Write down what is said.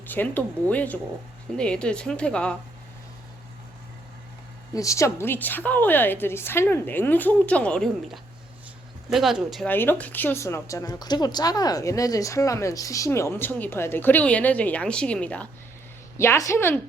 쟨 또 뭐해 저거. 근데 얘들 생태가 근데 진짜 물이 차가워야 애들이 살는 냉송정 어려웁니다. 그래가지고 제가 이렇게 키울 수는 없잖아요. 그리고 작아요. 얘네들이 살려면 수심이 엄청 깊어야 돼. 그리고 얘네들이 양식입니다. 야생은.